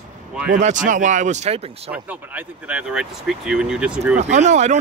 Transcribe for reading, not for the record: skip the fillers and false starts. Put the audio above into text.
Well, that's not why I was taping, so. But, no, but I think that I have the right to speak to you, and you disagree with me. Oh, no, I don't.